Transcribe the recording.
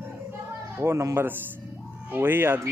वो नंबर वही आदमी।